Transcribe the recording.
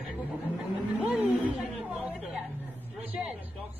Stretch.